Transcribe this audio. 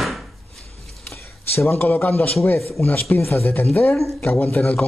Se van colocando a su vez unas pinzas de tender que aguanten el